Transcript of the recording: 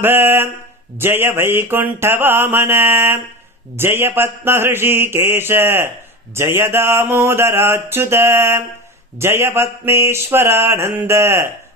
ஜய Vaikunta Vamana ஜய பத்மஹிருஷிகேஷ ஜய தாமோதராச்சுத ஜய பத்மேஸ்வரானந்த.